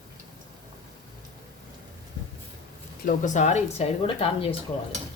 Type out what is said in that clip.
ఇట్లా ఒకసారి ఇటు సైడ్ కూడా టర్న్ చేసుకోవాలి.